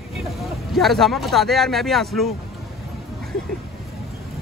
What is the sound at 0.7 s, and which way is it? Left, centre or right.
Speech, centre.